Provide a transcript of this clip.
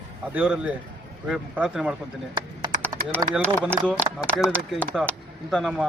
ಆ ದೇವರಲ್ಲಿ ಪ್ರಾರ್ಥನೆ ಮಾಡ್ಕೊತೀನಿ. ಎಲ್ಲರೂ ಬಂದಿದ್ದು ನಾವು ಕೇಳಿದ್ದಕ್ಕೆ ಇಂಥ ನಮ್ಮ.